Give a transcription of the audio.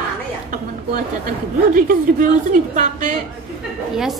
Temenku aja tadi dulu dikasih di sini dipakai. Yes.